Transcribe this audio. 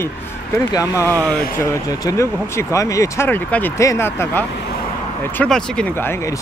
그러니까 아마 저녁 혹시 가면 이 차를 여기까지 대놨다가 출발시키는 거 아닌가.